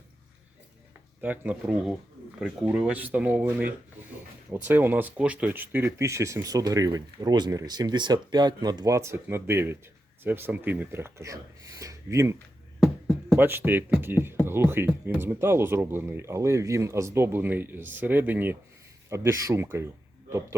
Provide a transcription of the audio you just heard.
Так, напругу прикурювач встановлений. Оце у нас коштує 4700 гривень. Розміри 75 на 20 на 9. Це в сантиметрах кажу. Він, бачите, як такий глухий. Він з металу зроблений, але він оздоблений зсередині обезшумкою. Тобто